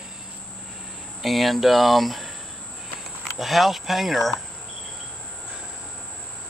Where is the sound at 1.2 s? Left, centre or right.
Centre.